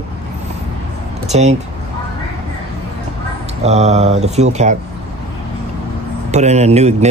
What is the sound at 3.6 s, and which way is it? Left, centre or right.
Speech, centre.